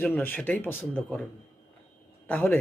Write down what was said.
জন্য সেটাই পছন্দ করুন। তাহলে।